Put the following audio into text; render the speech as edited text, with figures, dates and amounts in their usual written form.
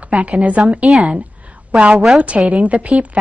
Mechanism in while rotating the PEEP.